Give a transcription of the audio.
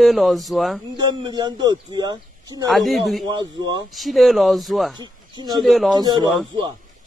Ọzụa. Ndị mmiri ya, ndị otu ya. Chinelo Ọzụa. Chinelo Ọzụa. Chinelo Ọzụa. Ọzụa.